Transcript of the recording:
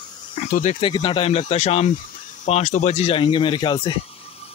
तो देखते हैं कितना टाइम लगता है, शाम 5 तो बज ही जाएंगे मेरे ख्याल से।